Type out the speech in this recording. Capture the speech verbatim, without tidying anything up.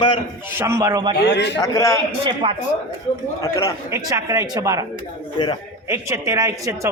शंभर रुपये. अकरा. एकशे पाच. अकरा. एकशे अकरा, एकशे बारा. तेरा. एकशे तेरा, एकशे चौदा.